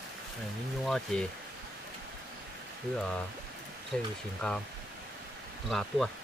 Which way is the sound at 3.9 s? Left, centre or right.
Centre.